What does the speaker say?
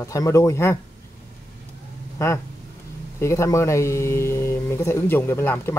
Timer đôi ha. Ha. Thì cái timer này mình có thể ứng dụng để mình làm cái.